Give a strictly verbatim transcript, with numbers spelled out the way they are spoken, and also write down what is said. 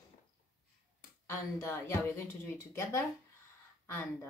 And uh, yeah, we're going to do it together. And uh,